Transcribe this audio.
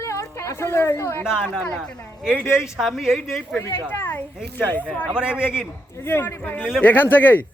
না না না, এইটাই স্বামী, এইটাই প্রেমিকা, এইটাই। হ্যাঁ, আবার এগিন। এখান থেকেই।